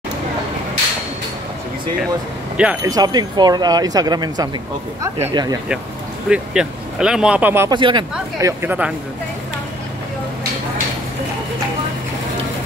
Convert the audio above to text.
So we say was Yeah, it's something for Instagram and something. Okay. Ya. Please, ya. Kalian mau apa silakan. Oke. Ayo kita tahan. Say something to your fans.